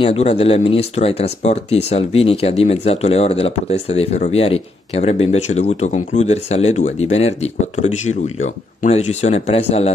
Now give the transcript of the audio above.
Dura del ministro ai trasporti Salvini, che ha dimezzato le ore della protesta dei ferrovieri, che avrebbe invece dovuto concludersi alle 2 di venerdì 14 luglio. Una decisione presa al